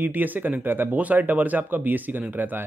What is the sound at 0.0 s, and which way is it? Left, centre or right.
Speech, right.